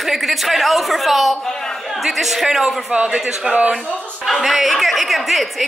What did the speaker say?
Dit is geen overval. Dit is geen overval. Dit is gewoon... Nee, ik heb dit.